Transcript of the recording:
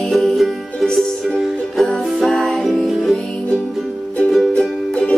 Makes a fiery ring.